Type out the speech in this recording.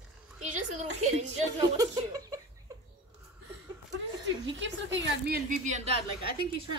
He's just a little kid and he doesn't know what to do. What is he doing? He keeps looking at me and Bibi and Dad. Like, I think he's trying.